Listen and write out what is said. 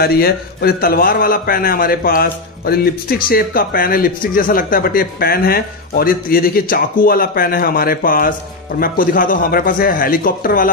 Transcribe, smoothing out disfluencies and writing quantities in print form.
रही है। और ये तलवार वाला पेन है हमारे पास, और ये लिपस्टिक शेप का पेन है, लिपस्टिक जैसा लगता है बट ये पेन है। और ये देखिए चाकू वाला पेन है हमारे पास। और मैं आपको दिखाता हूँ हमारे पास ये हेलीकॉप्टर वाला।